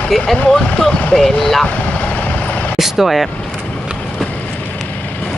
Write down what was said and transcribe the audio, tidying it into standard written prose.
Che è molto bella. Questo è.